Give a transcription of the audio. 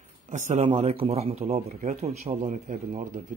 السلام عليكم ورحمة الله وبركاته. إن شاء الله نتقابل النهاردة في.